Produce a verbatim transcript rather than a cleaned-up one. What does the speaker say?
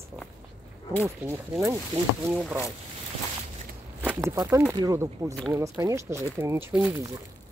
Просто ни хрена никто ничего не убрал. И департамент природопользования у нас, конечно же, этого ничего не видит.